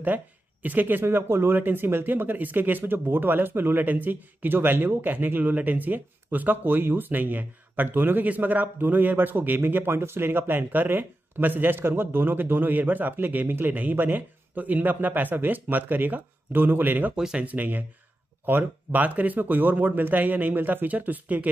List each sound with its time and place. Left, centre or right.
0.0 s speech: right
1.0 s speech: right
17.1 s speech: centre
17.5 s speech: right